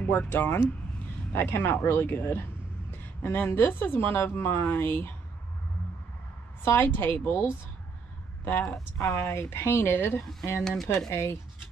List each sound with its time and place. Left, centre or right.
0.1 s a woman's voice: left
6.6 s a woman's voice: left
9.0 s a woman's voice: left
10.8 s speech: centre
11.1 s speech: left